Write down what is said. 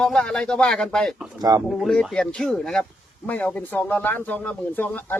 องละอะไรก็ว่ากันไป ครับ ปู่เลยเปลี่ยนชื่อนะครับ ไม่เอาเป็นซองละล้านซองละหมื่นซองละ